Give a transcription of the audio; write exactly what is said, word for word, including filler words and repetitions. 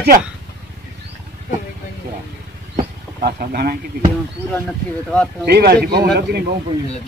अच्छा। पासा गाना की पूरा नथी वे तो ठीक है, बहुत लकड़ी बहुत।